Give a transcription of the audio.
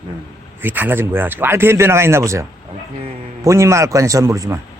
그게 달라진 거야. 지금 RPM 변화가 있나 보세요. RPM. 본인만 알 거 아니에요. 전 모르지만.